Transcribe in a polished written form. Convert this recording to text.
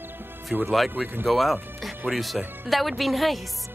If you would like, we can go out. What do you say? That would be nice.